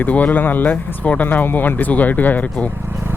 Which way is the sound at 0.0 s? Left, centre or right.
Left.